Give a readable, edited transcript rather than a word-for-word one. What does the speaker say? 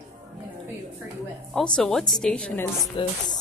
Also, what station is this?